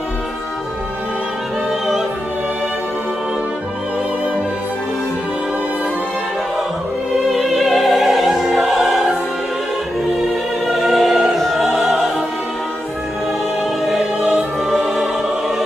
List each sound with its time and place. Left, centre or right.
7.2 s opera: centre
10.7 s music: centre
13.8 s music: centre